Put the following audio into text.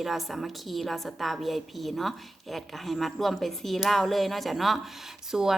ลาวสามัคคีลาวสตาร์ VIP เนาะแอดก็ให้มัดร่วมไปซีลาวเลยเนาะจ้ะเนาะส่วน